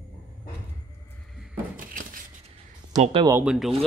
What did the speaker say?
Một cái bộ bình trụ.